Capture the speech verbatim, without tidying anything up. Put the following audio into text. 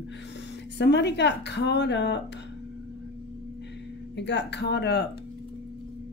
Somebody got caught up. It got caught up.